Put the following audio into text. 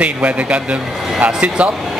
Scene where the Gundam sits up.